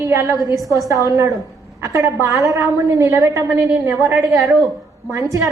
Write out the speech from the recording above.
రాజకీయాల్లోకి తీసుకొస్తా ఉన్నాడు. అక్కడ బాలరాముని నిలబెట్టమని నిన్ను ఎవరు అడిగారు? మంచిగా.